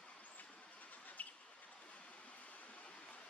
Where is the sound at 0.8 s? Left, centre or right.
Left.